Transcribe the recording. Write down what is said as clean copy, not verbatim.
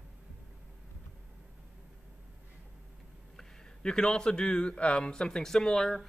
You can also do something similar.